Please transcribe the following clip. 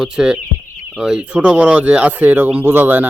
হচ্ছে ওই ছোট বড় যে আছে এরকম বোঝা যায় না।